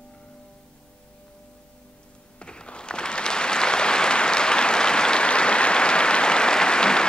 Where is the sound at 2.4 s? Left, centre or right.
Centre.